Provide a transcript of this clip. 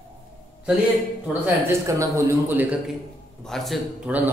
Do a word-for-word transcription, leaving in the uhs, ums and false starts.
चलिए थोड़ा सा एडजस्ट करना वॉल्यूम को लेकर के, बाहर से थोड़ा।